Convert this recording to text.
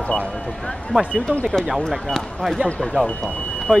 快啊速度，唔係小東隻腳有力啊，佢係一速度真係好快。佢係。